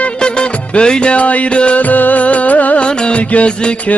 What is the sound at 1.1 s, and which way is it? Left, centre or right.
Music, left.